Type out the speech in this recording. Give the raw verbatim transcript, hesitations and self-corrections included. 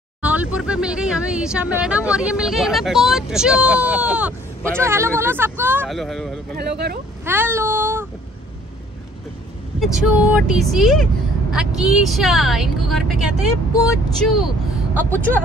धौलपुर पे मिल गई हमें ईशा मैडम और ये मिल गई हमें पोचू। पोचू हेलो बोलो सबको। Hello hello hello hello करो। हेलो। छोटी सी अकीशा, इनको घर पे कहते हैं पोचू। और पोचू।